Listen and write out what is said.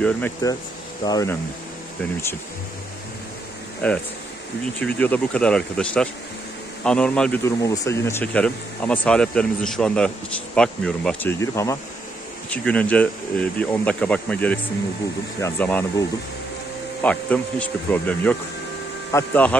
Görmek de daha önemli benim için. Evet. Bugünkü videoda bu kadar arkadaşlar. Anormal bir durum olursa yine çekerim. Ama saleplerimizin şu anda hiç bakmıyorum bahçeye girip ama 2 gün önce bir 10 dakika bakma gereksinimi buldum. Yani zamanı buldum. Baktım, hiçbir problem yok. Hatta